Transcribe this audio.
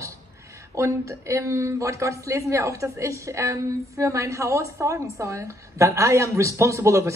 Und im Wort Gottes lesen wir auch, dass ich für mein Haus sorgen soll. That I am responsible of the